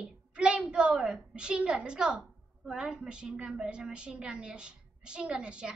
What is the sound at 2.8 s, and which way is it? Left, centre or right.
A woman's voice, centre.